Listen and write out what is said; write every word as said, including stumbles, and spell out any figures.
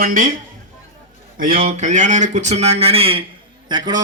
అండి. అయ్యో, కళ్యాణానికి కూర్చున్నాం కానీ ఎక్కడో.